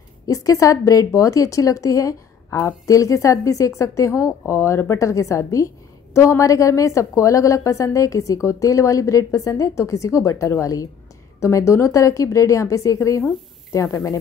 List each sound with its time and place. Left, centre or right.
0.3 s a woman's voice: left